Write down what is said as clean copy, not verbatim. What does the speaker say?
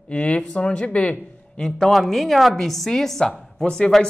Y de B. Então, a minha abscissa, você vai